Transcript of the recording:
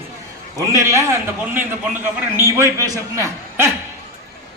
ஒன்றும் இல்லை, அந்த பொண்ணு இந்த பொண்ணுக்கு அப்புறம் நீ போய் பேச அப்படின்னா.